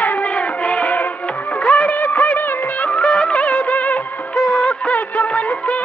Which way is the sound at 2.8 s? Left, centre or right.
Left.